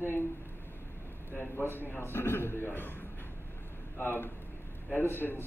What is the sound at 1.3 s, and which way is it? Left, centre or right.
A man's voice, left.